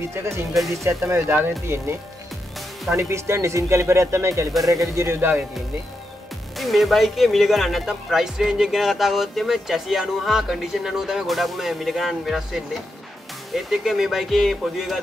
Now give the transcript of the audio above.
20ක single disc එකක් තමයි යොදාගෙන තියෙන්නේ. තනි පිස්ටන් නිසින් කැලිපර් එකක් තමයි කැලිපර් එක විදිහට යොදාගෙන තියෙන්නේ. ඉතින් මේ බයික් එකේ මිල ගණන් නැත්නම් ප්‍රයිස් රේන්ජ් එක ගැන කතා කරොත් එimhe චැසි අනුව හා කන්ඩිෂන් අනුව තමයි ගොඩක්ම මිල ගණන් වෙනස් වෙන්නේ. ඒත් එක්ක මේ බයික් එකේ පොදුවේ.